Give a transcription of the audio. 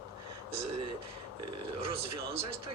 Rozwiązać tak.